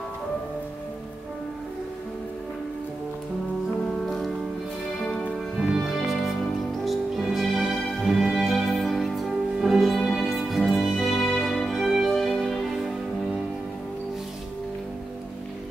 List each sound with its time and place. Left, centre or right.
5.6 s music: centre
11.6 s music: centre